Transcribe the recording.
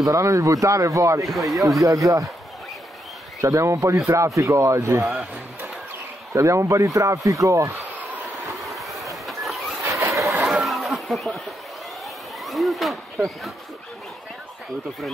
Però non mi buttare fuori. Ci abbiamo un po' di traffico oggi. Ci abbiamo un po' di traffico. Aiuto! Ho dovuto frenare.